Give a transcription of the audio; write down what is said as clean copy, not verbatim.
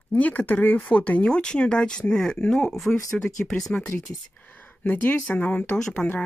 Некоторые фото не очень удачные, но вы все-таки присмотритесь. Надеюсь, она вам тоже понравится.